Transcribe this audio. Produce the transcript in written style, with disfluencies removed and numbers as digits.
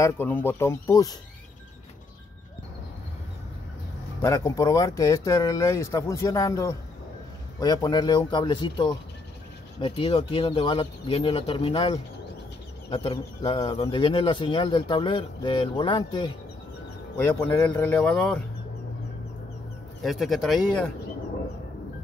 Con un botón push. Para comprobar que este relay está funcionando, voy a ponerle un cablecito metido aquí donde viene la terminal, donde viene la señal del tablero, del volante. Voy a poner el relevador, este que traía.